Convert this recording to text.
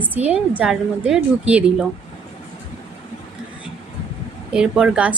মিশিয়ে জারের মধ্যে ঢুকিয়ে দিল। এরপর গাছ।